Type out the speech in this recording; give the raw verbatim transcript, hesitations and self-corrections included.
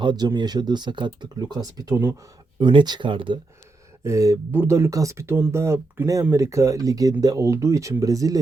Hadjam'ın yaşadığı sakatlık Lucas Piton'u öne çıkardı. Ee, burada Lucas Piton da Güney Amerika Ligi'nde olduğu için, Brezilya